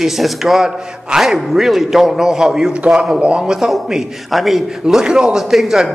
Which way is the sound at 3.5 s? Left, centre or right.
Centre.